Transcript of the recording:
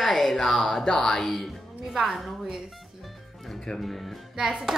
Micaela, dai. Non mi vanno questi. Anche a me. Dai, assaggiamo.